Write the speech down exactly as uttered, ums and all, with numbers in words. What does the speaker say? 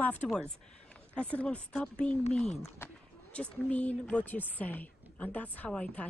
Afterwards. I said, well, stop being mean. Just mean what you say. And that's how I tie.